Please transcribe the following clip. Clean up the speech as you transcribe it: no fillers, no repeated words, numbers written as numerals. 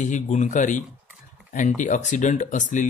ही गुणकारी अँटीऑक्सिडंट असलेली.